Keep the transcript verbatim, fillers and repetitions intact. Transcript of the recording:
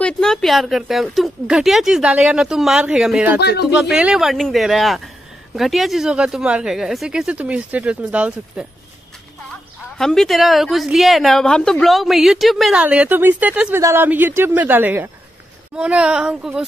इतना प्यार करते हैं, तुम घटिया चीज डालेगा ना तुम मार खाएगा मेरा हाथ से। तुमको पहले वार्निंग दे रहा है, घटिया चीज होगा तुम मार खाएगा। ऐसे कैसे तुम स्टेटस में डाल सकते हैं? हम भी तेरा कुछ लिया है ना, हम तो ब्लॉग में यूट्यूब में डालेंगे, तुम स्टेटस में डालो, हम यूट्यूब में डालेगा। मोना हमको।